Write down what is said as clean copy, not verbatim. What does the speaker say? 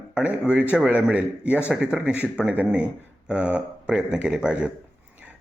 आणि वेळच्या वेळा मिळेल यासाठी तर निश्चितपणे त्यांनी प्रयत्न केले पाहिजेत.